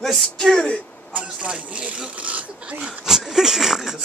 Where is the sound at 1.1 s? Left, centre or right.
Right.